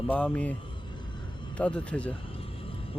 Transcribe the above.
마음이 따뜻해져.